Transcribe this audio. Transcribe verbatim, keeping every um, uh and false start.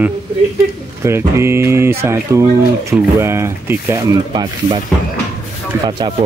Berarti satu, dua, tiga, empat, empat, empat sapu.